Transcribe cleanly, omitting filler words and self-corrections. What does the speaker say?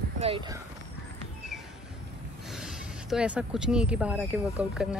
Right. तो ऐसा कुछ नहीं है कि बाहर आके वर्कआउट करना।